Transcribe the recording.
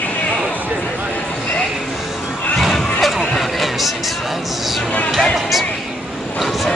Welcome aboard Air Six Flags. This is your captain speaking.